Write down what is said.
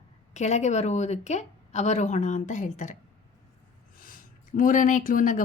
ಕೆಳಗೆ ಬರುವುದಕ್ಕೆ ಅವರೋಹಣ ಅಂತ ಹೇಳ್ತಾರೆ. ಮೂರನೇ ಕ್ಲೂನ.